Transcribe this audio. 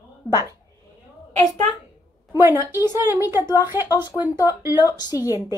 Vale. Esta. Bueno, y sobre mi tatuaje os cuento lo siguiente.